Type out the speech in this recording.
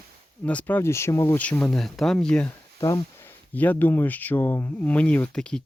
Насправді ще молодші мене там є, там. Я думаю, що мені от такий.